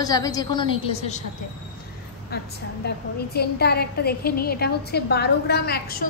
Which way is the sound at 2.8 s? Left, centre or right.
Left.